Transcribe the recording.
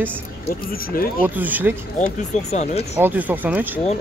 33lik. 33lik. 693. 693. 10.